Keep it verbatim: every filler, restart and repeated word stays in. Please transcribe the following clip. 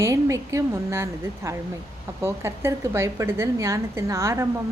மேன்மைக்கு முன்னானது தாழ்மை. அப்போது கர்த்தருக்கு பயப்படுதல் ஞானத்தின் ஆரம்பம்.